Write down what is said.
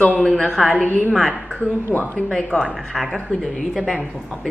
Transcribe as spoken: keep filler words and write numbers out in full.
ทรงหนึ่งนะคะลิลลี่มัดครึ่งหัวขึ้นไปก่อนนะคะ ก็คือเดี๋ยวลิลลี่จะแบ่งผมออกเป็น